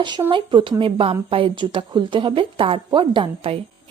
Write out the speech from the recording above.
সময় প্রথমে বাম পায়ের জুতা খুলতে হবে, তারপর ডান পায়ে।